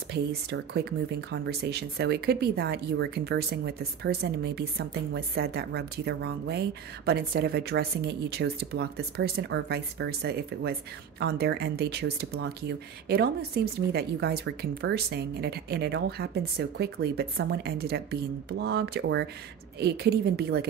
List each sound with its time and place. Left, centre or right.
0.1 s a woman's voice: right